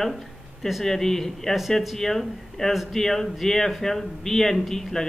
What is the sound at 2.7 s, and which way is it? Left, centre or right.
Speech, centre.